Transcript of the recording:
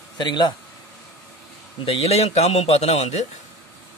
சரிங்களா? இந்த இலையும் காம்பும் பார்த்தோன்னா வந்து